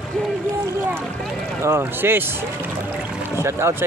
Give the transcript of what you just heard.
Oh, sis. Shout out sa